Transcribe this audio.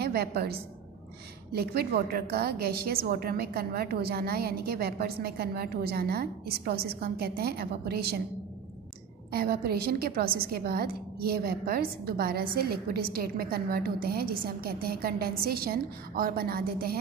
Vapours. Liquid water का gaseous water में convert हो जाना यानी कि वेपर्स में कन्वर्ट हो जाना, इस प्रोसेस को हम कहते हैं एवापोरेशन। एवापोरेशन के प्रोसेस के बाद ये वेपर्स दोबारा से लिक्विड स्टेट में कन्वर्ट होते हैं, जिसे हम कहते हैं कंडेंसेशन, और बना देते हैं।